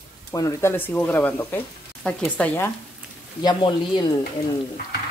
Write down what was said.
Bueno, ahorita les sigo grabando, ¿ok? Aquí está ya. Ya molí el